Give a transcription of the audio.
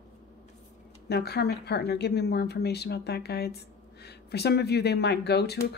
Now, karmic partner, give me more information about that, guides. For some of you, they might go to a